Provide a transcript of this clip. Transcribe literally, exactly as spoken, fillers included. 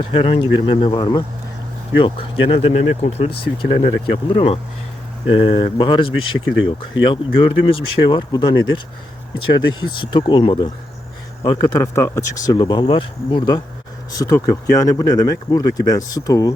Herhangi bir meme var mı? Yok. Genelde meme kontrolü silkelenerek yapılır ama e, bariz bir şekilde yok. Ya, gördüğümüz bir şey var. Bu da nedir? İçeride hiç stok olmadı. Arka tarafta açık sırlı bal var. Burada stok yok. Yani bu ne demek? Buradaki ben stoğu